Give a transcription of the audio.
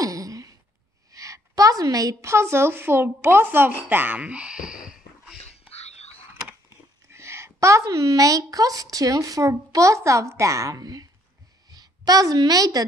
Buzz made puzzle for both of them. Buzz made costume for both of them. Buzz made the